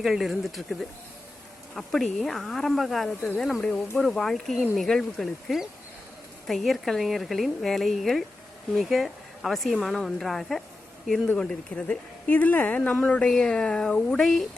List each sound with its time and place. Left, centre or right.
0.0 s a woman's voice: centre
11.3 s speech: centre
13.2 s speech: centre